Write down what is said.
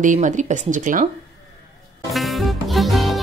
அதே மாதிரி பிசைஞ்சுக்கலாம்.